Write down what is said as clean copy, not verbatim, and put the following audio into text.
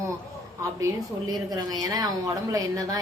அப்படின்னு சொல்லியிருக்கிறாங்க. ஏன்னா அவன் உடம்புல என்னதான்.